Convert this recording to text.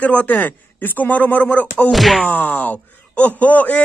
करवाते हैं। इसको मारो मारो मारो। ओ वाह, ओहो।